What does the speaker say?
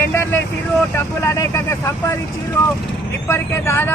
టెండర్లు వేసిర్రు, డబ్బులు అనేకంగా సంపాదించిర్రు. ఇప్పటికే దాదాపు.